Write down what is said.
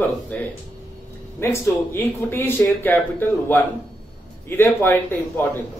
ಬರುತ್ತೆ. Next equity share capital 1, ಇದೇ point important.